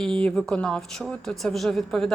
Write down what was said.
І виконавчу, то це вже відповідає.